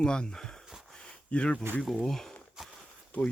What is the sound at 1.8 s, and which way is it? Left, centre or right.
Speech, centre.